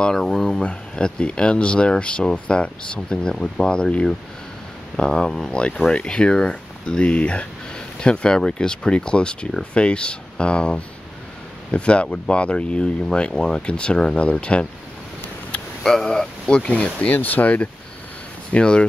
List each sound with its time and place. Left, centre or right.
0.0 s speech: centre
0.6 s speech: centre
15.8 s speech: centre
17.1 s speech: left
18.5 s speech: centre